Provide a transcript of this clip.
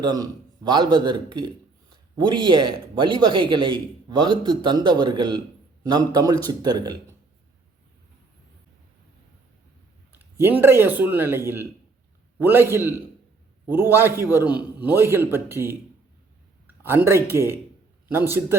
வாழ்வதற்கு உரிய வழிவகைகளை வகுத்து தந்தவர்கள் நம் தமிழ் சித்தர்கள். இன்றைய சூழ்நிலையில் உலகில் உருவாகி வரும் நோய்கள் பற்றி அன்றைக்கே நம் சித்தர்.